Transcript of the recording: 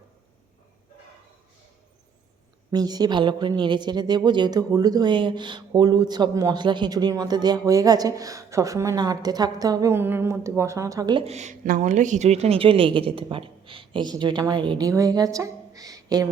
মিশিয়ে ভালো করে নেড়ে চেড়ে দেবো। যেহেতু হলুদ সব মশলা খিচুড়ির মধ্যে দেওয়া হয়ে গেছে, সবসময় নাড়তে থাকতে হবে উনুনের মধ্যে বসানো থাকলে, না হলে খিচুড়িটা নিচে লেগে যেতে পারে। এই খিচুড়িটা আমার রেডি হয়ে গেছে। এর।